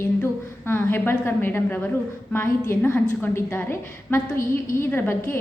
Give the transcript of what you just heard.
ಎಂದು ಹೆಬ್ಬಾಳ್ಕರ್ ಮೇಡಮ್ರವರು ಮಾಹಿತಿಯನ್ನು ಹಂಚಿಕೊಂಡಿದ್ದಾರೆ. ಮತ್ತು ಇದರ ಬಗ್ಗೆ.